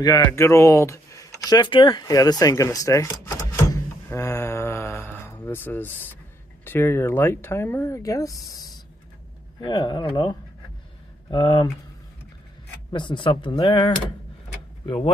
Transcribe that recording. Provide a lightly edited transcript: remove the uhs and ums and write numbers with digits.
We got a good old shifter. Yeah, this ain't gonna stay. This is interior light timer, I guess. Yeah, I don't know. Missing something there. We got